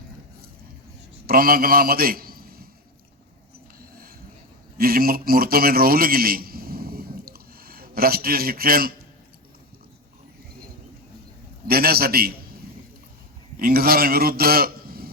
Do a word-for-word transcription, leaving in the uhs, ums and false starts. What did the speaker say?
प्रांगणामध्ये जी जी मुहूर्तमेढ रोवली गेली राष्ट्रीय शिक्षण देण्यासाठी इंग्रजांविरुद्ध.